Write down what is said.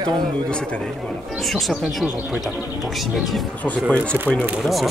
De cette année, voilà. Sur certaines choses, on peut être approximatif. De toute façon, c'est pas une œuvre d'art.